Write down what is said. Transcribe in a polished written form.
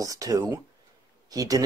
2. He didn't.